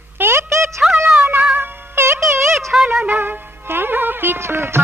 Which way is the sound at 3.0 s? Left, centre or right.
Right.